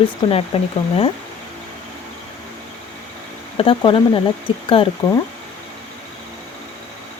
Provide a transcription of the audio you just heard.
Spoon add பண்ணிக்கோங்க. அப்போ தான் குழம்பு நல்லா திக்காக இருக்கும்.